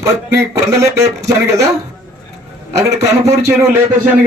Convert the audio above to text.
కొండలే లేపేశాను కదా, అక్కడ కనుపూరు చెరువు లేపేశాను.